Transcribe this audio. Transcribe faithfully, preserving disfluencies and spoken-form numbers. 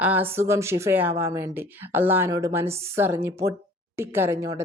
ആ അസുഖം ശിഫയാവാൻ വേണ്ടി അള്ളാഹിനോട് മനസ്സറിഞ്ഞ് പൊട്ടിക്കരഞ്ഞോണ്ട്.